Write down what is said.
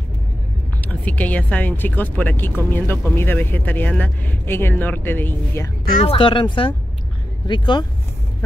Así que ya saben, chicos, por aquí comiendo comida vegetariana en el norte de India. ¿Te gustó, Ramzan? ¿Rico?